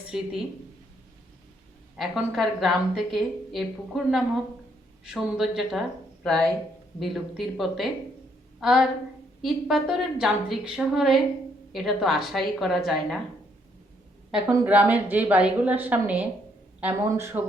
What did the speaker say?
স্মৃতি। এখনকার গ্রাম থেকে এ পুকুর নামক সৌন্দর্যটা প্রায় বিলুপ্তির পথে। আর ইট পাথরের যান্ত্রিক শহরে এটা তো আশাই করা যায় না। এখন গ্রামের যে বাড়িগুলোর সামনে এমন সবুজ।